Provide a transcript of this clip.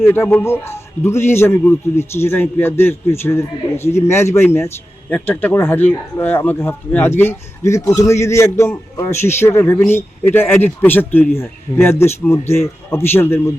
এটা বলবো, দুটো জিনিস আমি গুরুত্ব দিচ্ছি, যেটা আমি প্লেয়ারদেরকে, ছেলেদেরকে বলেছি যে match by match একটা একটা করে হার্ডেল আমাকে ভাবতে হবে। আজকেই যদি প্রথমেই যদি একদম শীর্ষটা ভেবে নিই, এটা অ্যাডেড প্রেশার তৈরি হয় প্লেয়ারদের মধ্যে, অফিসিয়ালদের মধ্যে।